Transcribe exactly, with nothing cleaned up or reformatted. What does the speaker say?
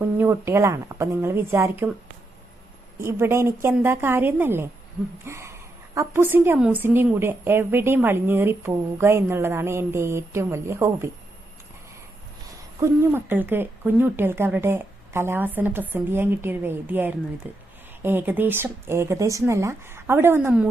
കുഞ്ഞു കുട്ടികളാണ്. അപ്പം നിങ്ങൾ വിചാരിക്കും ഇവിടെ എനിക്കെന്താ കാര്യം എന്നല്ലേ. അപ്പൂസിന്റെ അമ്മൂസിന്റെയും കൂടെ എവിടെയും വലിഞ്ഞേറി പോവുക എന്നുള്ളതാണ് എന്റെ ഏറ്റവും വലിയ ഹോബി. കുഞ്ഞു മക്കൾക്ക്, കുഞ്ഞു കുട്ടികൾക്ക് അവരുടെ കലാവാസന പ്രസൻറ്റ് ചെയ്യാൻ കിട്ടിയൊരു വേദിയായിരുന്നു ഇത്. ഏകദേശം ഏകദേശം എന്നല്ല, അവിടെ വന്ന.